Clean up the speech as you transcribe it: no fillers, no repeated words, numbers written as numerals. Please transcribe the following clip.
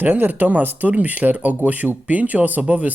Trener Thomas Thurnbichler ogłosił pięcioosobowy